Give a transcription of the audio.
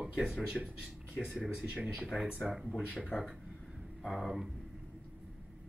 Кесарево сечение считается больше как